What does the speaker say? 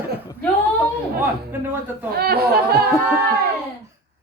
ยุง โอ้ยก็นึกว่าจะตก โอ้ย